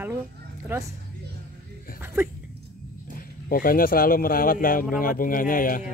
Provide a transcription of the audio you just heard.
Lalu terus Pokoknya selalu merawat lah bunga-bunganya ya.